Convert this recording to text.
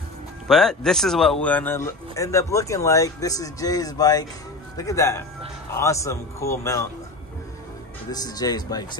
But this is what we're gonna end up looking like. This is Jay's bike. Look at that awesome, cool mount. This is Jay's bike.